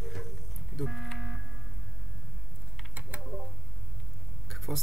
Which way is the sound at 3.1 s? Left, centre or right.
Right.